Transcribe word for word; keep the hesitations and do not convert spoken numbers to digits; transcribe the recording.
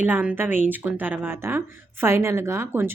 ఇలా అంతా వేయించుకున్న తర్వాత ఫైనల్గా కొంచెం.